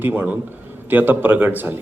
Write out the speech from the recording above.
म्हणून ती आता प्रगट झाली.